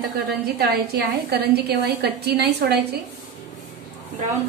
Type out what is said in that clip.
आता करंजी तळायची आहे. करंजी केव्हाही कच्ची नाही सोडायची. ब्राऊन.